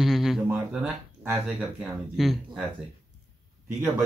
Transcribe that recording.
जब मारता ना ऐसे करके आनी चाहिए, ऐसे, ठीक है।